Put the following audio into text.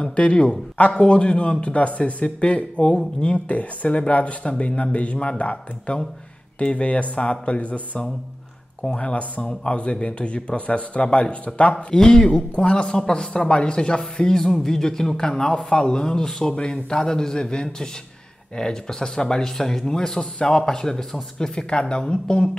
Anterior. Acordos no âmbito da CCP ou NINTER, celebrados também na mesma data. Então, teve aí essa atualização com relação aos eventos de processo trabalhista, tá? E com relação ao processo trabalhista, já fiz um vídeo aqui no canal falando sobre a entrada dos eventos de processo trabalhista no eSocial a partir da versão simplificada 1.1.